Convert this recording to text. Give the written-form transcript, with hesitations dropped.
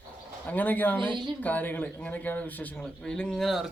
അങ്ങനെയൊക്കെയാണ് കാര്യങ്ങൾ, അങ്ങനെയൊക്കെയാണ് വിശേഷങ്ങൾ. വെയിലിങ്ങനെ.